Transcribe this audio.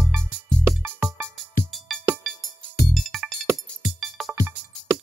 (no speech)